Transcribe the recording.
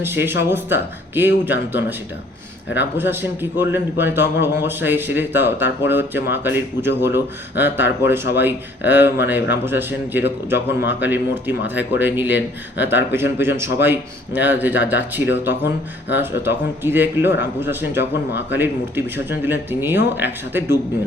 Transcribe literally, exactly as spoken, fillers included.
শেষ অবস্থা কেউ জানতো না সেটা। রামপ্রসাদ সেন কী করলেন, মানে তখন অমাবস্যা এসে তারপরে হচ্ছে মা কালীর পুজো হলো। তারপরে সবাই মানে রামপ্রসাদ সেন যেরকম যখন মা কালীর মূর্তি মাথায় করে নিলেন, তার পেছন পেছন সবাই যে যা যাচ্ছিলো, তখন তখন কী দেখলো, রামপ্রসাদ সেন যখন মা কালীর মূর্তি বিসর্জন দিলেন, তিনিও একসাথে ডুব দিলেন।